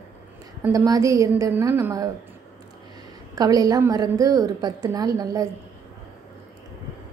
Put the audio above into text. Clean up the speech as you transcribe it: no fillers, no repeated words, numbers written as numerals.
அந்த மாதிரி இருந்தோம்னா நம்ம கவலையெல்லாம் மறந்து ஒரு 10 நாள் நல்லா.